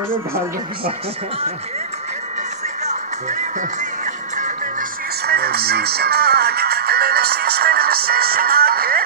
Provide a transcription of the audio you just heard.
بحال. ما نمشيش معاك، ما نمشيش، ما نمشيش معاك.